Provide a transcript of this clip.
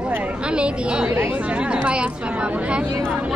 I may be angry if I ask my mom, okay?